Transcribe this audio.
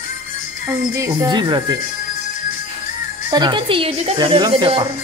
Umji. Umji berarti. Nah, Tadi kan si Yuju kan yang hilang gedor-gedor. Siapa?